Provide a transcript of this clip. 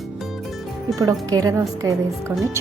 ఇప్పుడు ఒక కీర దోసకాయ తీసుకొని.